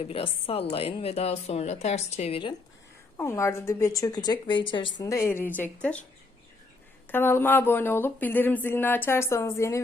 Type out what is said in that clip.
Biraz sallayın ve daha sonra ters çevirin. Onlar da dibe çökecek ve içerisinde eriyecektir. Kanalıma abone olup bildirim zilini açarsanız yeni